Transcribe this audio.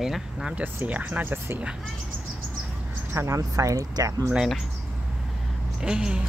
นะน้ำจะเสียน่าจะเสีย ถ้าน้ำใสนี่แจ่มเลยนะ เอ๊ะ